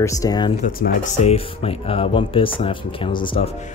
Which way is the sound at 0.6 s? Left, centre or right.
Left.